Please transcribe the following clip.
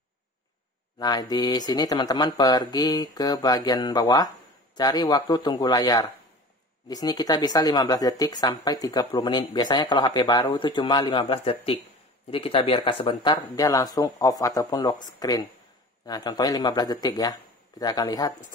Nah, di sini teman-teman pergi ke bagian bawah, cari waktu tunggu layar. Di sini kita bisa 15 detik sampai 30 menit. Biasanya kalau HP baru itu cuma 15 detik. Jadi kita biarkan sebentar, dia langsung off ataupun lock screen. Nah, contohnya 15 detik ya. Kita akan lihat.